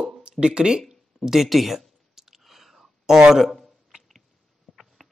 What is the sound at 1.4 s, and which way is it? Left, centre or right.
Clicking, centre.